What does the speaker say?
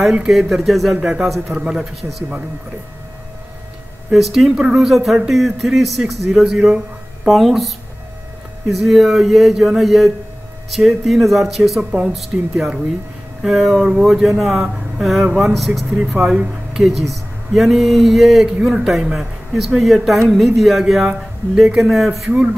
Oil के दर्जा ज़ैल data से थर्मल एफिशिएंसी मालूम करें। Steam produce 33,600 pounds, ये जो है ना ये 3600 पाउंड स्टीम तैयार हुई और वो जो है ना 1635 kgs, यानी ये एक यूनिट टाइम है, इसमें ये टाइम नहीं दिया गया, लेकिन फ्यूल।